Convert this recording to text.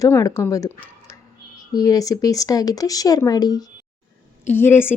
ಮಾಡ್ಕೊಬೋದು. ಈ ರೆಸಿಪಿ ಇಷ್ಟ ಆಗಿದ್ದರೆ ಶೇರ್ ಮಾಡಿ. ಈ ರೆಸಿಪಿ.